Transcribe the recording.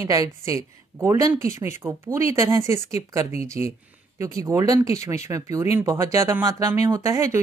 diet से golden किशमिश को पूरी तरह से स्किप कर दीजिए, क्योंकि गोल्डन किशमिश में प्यूरिन बहुत ज़्यादा मात्रा में होता है जो